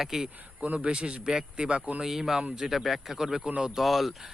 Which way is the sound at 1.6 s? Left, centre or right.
Right.